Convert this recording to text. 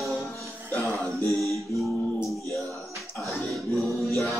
Hallelujah, hallelujah.